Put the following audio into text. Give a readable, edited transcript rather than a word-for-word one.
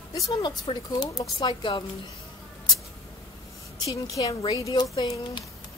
This one looks pretty cool. Looks like tin can radio thing.